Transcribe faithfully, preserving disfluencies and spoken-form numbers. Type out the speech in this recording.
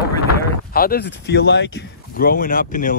Over there. How does it feel like growing up in